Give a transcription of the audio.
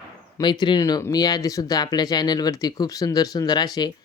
मैत्रिणींनो, मी याआधीसुद्धा आपल्या चॅनलवरती खूप सुंदर सुंदर असे.